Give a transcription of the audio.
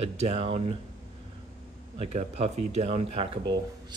A down, like a puffy down packable.